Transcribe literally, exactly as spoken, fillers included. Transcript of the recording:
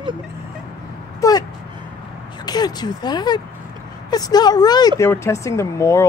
But you can't do that. That's not right. They were testing the moral.